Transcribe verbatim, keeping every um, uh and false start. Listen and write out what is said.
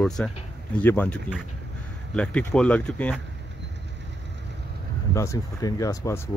Roads हैं ये बन चुकी हैं, इलेक्ट्रिक पोल लग चुके हैं डांसिंग फाउंटेन के आसपास।